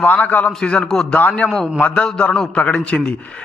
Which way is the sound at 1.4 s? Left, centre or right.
Left.